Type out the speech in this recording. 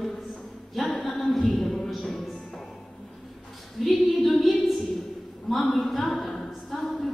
Як на Андрія ворожець. В рідній домівці мами й тата стало.